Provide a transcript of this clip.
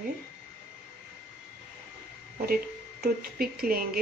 और एक टूथपिक लेंगे।